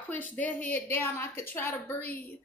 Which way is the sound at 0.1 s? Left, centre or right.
Left.